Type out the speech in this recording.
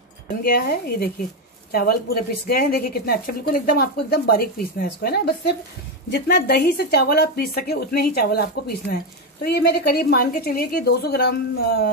बन गया है। ये देखिए चावल पूरे पिस गए हैं। देखिए कितने अच्छे, बिल्कुल एकदम आपको एकदम बारीक पीसना है इसको, है ना। बस सिर्फ जितना दही से चावल आप पीस सके उतने ही चावल आपको पीसना है। तो ये मेरे करीब मान के चलिए कि 200 ग्राम।